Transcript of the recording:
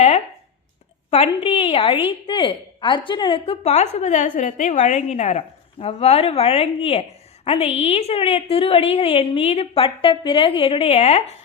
பன்றியை அழித்து அர்ஜுனனுக்கு பாசுபதாசுரத்தை வழங்கினாராம். அவ்வாறு வழங்கிய அந்த ஈஸ்வருடைய திருவடிகள் என் மீது பட்ட பிறகு என்னுடைய